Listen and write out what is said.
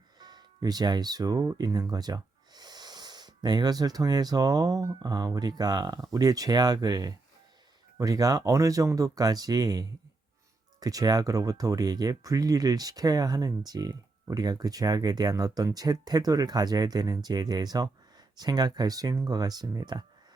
유지할 수 있는 거죠. 네, 이것을 통해서 우리가 우리의 죄악을 우리가 어느 정도까지 그 죄악으로부터 우리에게 분리를 시켜야 하는지, 우리가 그 죄악에 대한 어떤 태도를 가져야 되는지에 대해서 생각할 수 있는 것 같습니다.